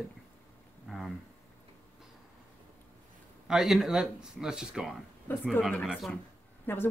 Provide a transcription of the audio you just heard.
All right, you know, let's just go on. Let's move on to the next one. That was a